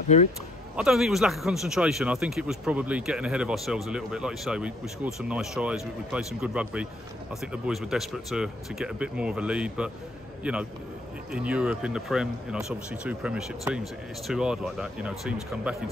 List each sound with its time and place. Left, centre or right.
0.1 s speech: left
0.7 s speech: centre